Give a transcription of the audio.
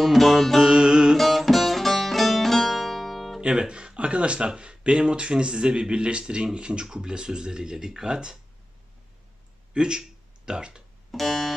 Evet arkadaşlar, B motifini size bir birleştireyim ikinci kuple sözleriyle. Dikkat. 3, 4.